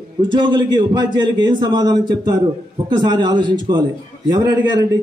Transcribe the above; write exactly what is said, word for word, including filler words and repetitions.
ఉద్యోగులకి, ఉపాధ్యాయులకి ఏం సమాధానం చెప్తారు? ఒక్కసారి ఆలోచించుకోవాలి. ఎవరు అడిగారండి?